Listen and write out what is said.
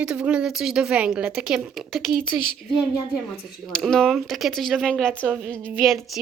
To wygląda coś do węgla. Takie coś, Wiem, ja wiem, o co ci chodzi. No, takie coś do węgla, co wierci.